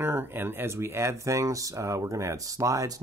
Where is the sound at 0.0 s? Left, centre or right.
Right.